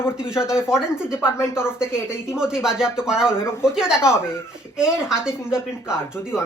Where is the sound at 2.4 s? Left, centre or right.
Centre.